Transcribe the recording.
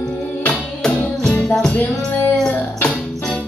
And I've been there.